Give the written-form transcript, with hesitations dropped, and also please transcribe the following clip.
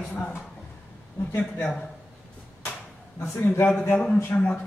No tempo dela. Na cilindrada dela não tinha moto.